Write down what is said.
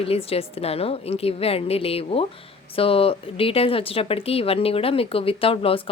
Release చేస్తున్నాను. ఇంక ఇవే అండి, లేవు. సో డీటెయిల్స్ వచ్చేటప్పటికి ఇవన్నీ కూడా మీకు వితౌట్ బ్లౌజ్.